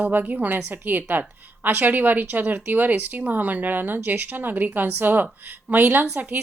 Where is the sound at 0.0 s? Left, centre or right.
Right.